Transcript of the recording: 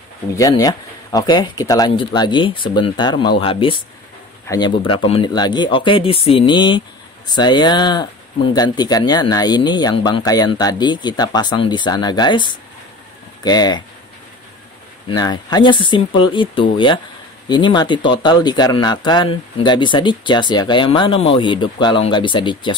Hujan ya. Oke, kita lanjut lagi sebentar, mau habis. Hanya beberapa menit lagi. Oke, di sini saya menggantikannya. Nah, ini yang bangkaian tadi kita pasang di sana guys. Oke. Nah, hanya sesimpel itu ya. Ini mati total dikarenakan nggak bisa dicas ya. Kayak mana mau hidup kalau nggak bisa dicas.